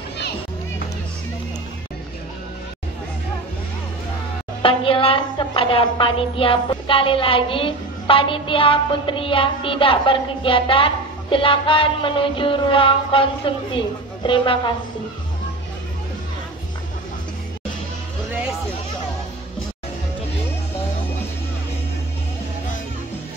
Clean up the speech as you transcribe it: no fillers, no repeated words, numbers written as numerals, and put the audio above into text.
Panggilan kepada panitia, sekali lagi, panitia putri yang tidak berkegiatan, silakan menuju ruang konsumsi. Terima kasih.